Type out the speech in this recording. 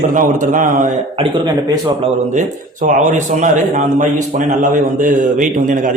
தான் ஒருத்தர் தான் அடிக்கொருக்க என்கிட்ட பேசுவாப்பில் அவர் வந்து. ஸோ அவர் சொன்னார், நான் அந்த மாதிரி யூஸ் பண்ணேன், நல்லாவே வந்து வெயிட் வந்து எனக்கு.